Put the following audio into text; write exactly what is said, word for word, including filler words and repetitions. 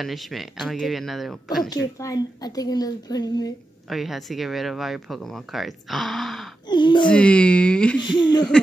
Punishment. I'm gonna give you another punishment. Okay, fine. I take another punishment. Or you have to get rid of all your Pokemon cards. No. No.